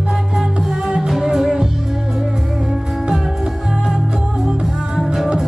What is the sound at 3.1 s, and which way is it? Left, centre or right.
Music, centre.